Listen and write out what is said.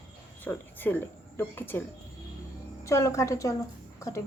Sorry ছেলে, লক্ষ্মী ছেলে। চলো খাটে, চলো খাটে।